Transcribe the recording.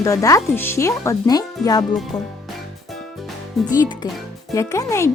Додати ще одне яблуко. Дітки, яке найбільше